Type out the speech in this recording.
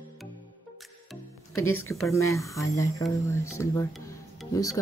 फिर इसके ऊपर मैं हाइलाइटर और सिल्वर यूज़ कर।